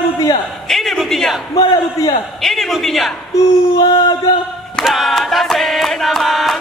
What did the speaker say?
Buktinya? Ini buktinya. Mana buktinya? Ini buktinya. Tuaga. Kata Sena.